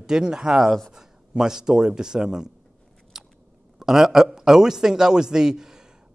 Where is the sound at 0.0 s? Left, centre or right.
Centre.